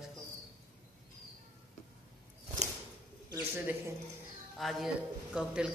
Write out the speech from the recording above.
इसको। दोस्तों देखें आज ये कॉकटेल।